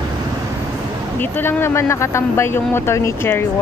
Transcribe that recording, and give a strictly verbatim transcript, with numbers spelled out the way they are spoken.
Dito lang naman nakatambay yung motor ni Cherry.